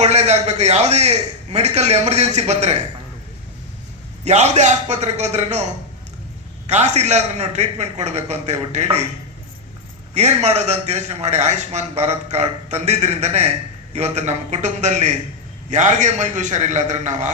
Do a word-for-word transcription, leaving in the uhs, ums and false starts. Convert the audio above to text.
ಒಳ್ಳೇದಾಗಬೇಕು. ಯಾವುದೇ medical emergency ಬಂದರೆ, ಯಾವುದೇ ಆಸ್ಪತ್ರೆಗೆ ಹೋದ್ರೂ ಕಾಸಿಲ್ಲ ಅಂದ್ರೂ ಟ್ರೀಟ್ಮೆಂಟ್ ಕೊಡಬೇಕು ಅಂತ ಹೇಳ್ಬಿಟ್ಟು ಹೇಳಿ ಏನು ಮಾಡೋದು ಅಂತ ಯೋಚನೆ ಮಾಡಿ ಆಯುಷ್ಮಾನ್ ಭಾರತ್ ಕಾರ್ಡ್ ತಂದಿದ್ರಿಂದನೇ ಇವತ್ತು ನಮ್ಮ ಕುಟುಂಬದಲ್ಲಿ ಯಾರಿಗೆ ಮೈಗೆ ಹುಷಾರಿಲ್ಲ ಅಂದ್ರೆ ನಾವು.